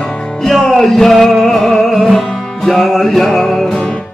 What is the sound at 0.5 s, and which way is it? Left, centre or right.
Music, centre.